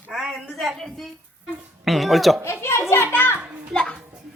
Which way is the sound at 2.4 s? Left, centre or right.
Left.